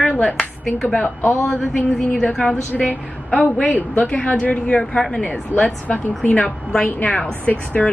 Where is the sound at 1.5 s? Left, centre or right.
Centre.